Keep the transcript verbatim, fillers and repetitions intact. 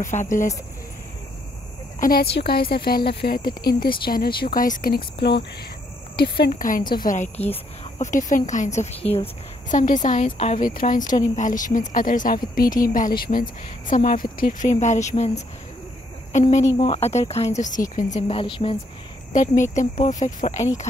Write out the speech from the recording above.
Fabulous. And as you guys are well aware that in this channel you guys can explore different kinds of varieties of different kinds of heels. Some designs are with rhinestone embellishments, others are with beady embellishments, some are with glittery embellishments, and many more other kinds of sequins embellishments that make them perfect for any kind.